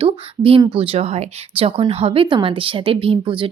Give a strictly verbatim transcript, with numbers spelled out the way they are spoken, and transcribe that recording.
ভীম পুজো হয়। যখন হবে তোমাদের সাথে ভীম পুজো।